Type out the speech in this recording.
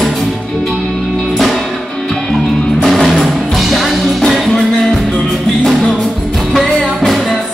Tanto tiempo en el olvido que apenas.